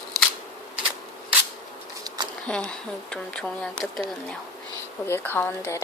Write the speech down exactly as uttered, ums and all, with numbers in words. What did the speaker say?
좀 종이랑 뜯겨졌네요. 여기 가운데를.